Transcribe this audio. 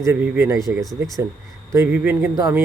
যে ভিপিএন এসে গেছে, দেখছেন? তো এই ভিপিএন কিন্তু আমি